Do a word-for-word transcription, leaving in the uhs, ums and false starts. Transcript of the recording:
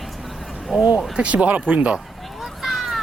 어, 택시 뭐 하나 보인다.